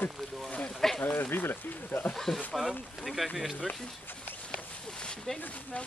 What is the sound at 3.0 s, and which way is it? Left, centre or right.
Speech, centre.